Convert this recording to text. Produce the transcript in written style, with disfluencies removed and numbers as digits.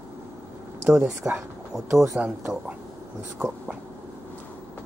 どうですか、お父さんと息子。